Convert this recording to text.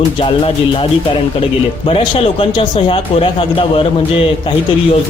जालना जिल्हाधिकाऱ्यांकडे गेले. बऱ्याचशा लोकांच्या सह्या कोऱ्या कागदावर म्हणजे काहीतरी योजना.